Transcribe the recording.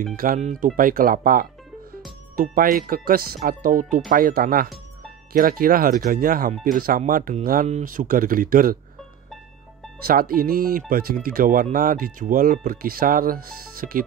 Dibandingkan tupai kelapa, tupai kekes atau tupai tanah, kira-kira harganya hampir sama dengan sugar glider. Saat ini bajing tiga warna dijual berkisar sekitar.